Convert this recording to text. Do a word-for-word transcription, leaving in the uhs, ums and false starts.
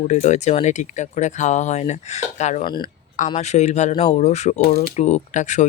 পড়ে রয়েছে, মানে ঠিকঠাক করে খাওয়া হয় না, কারণ আমার শরীর ভালো না, ওরও ওরও টুকটাক শরীর।